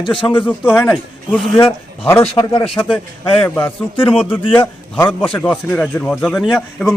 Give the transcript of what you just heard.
রাজ্যের সঙ্গে যুক্ত হয় নাই, কোচবিহার ভারত সরকারের সাথে চুক্তির মধ্য দিয়ে ভারতবর্ষে গশ্রী রাজ্যের মর্যাদা নিয়ে এবং।